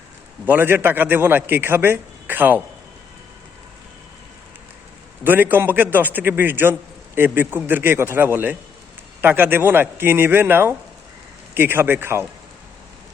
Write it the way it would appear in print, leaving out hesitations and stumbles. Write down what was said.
বলে যে টাকা দেব না, কি খাবে খাও। দৈনিক কমপক্ষে 10 থেকে 20 জন এই ভিক্ষুকদেরকে এই কথাটা বলে, টাকা দেব না, কি নিবে নাও, কি খাবে খাও।